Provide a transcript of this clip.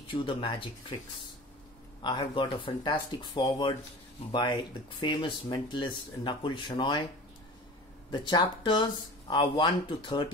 You the magic tricks. I have got a fantastic foreword by the famous mentalist Nakul Shenoy. The chapters are 1 to 30.